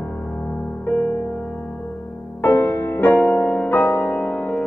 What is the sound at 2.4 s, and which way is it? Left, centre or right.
Music, left.